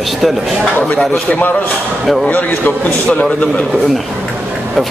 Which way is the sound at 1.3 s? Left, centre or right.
Left.